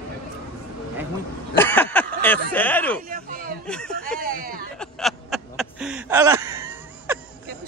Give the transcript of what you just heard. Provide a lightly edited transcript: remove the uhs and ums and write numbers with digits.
É ruim. É sério? É. Olha lá.